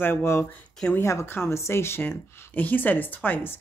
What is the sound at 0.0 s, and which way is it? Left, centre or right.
Speech, left.